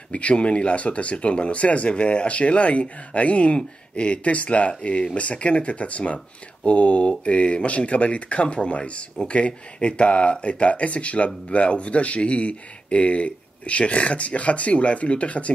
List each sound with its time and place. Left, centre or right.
0.1 s speech: left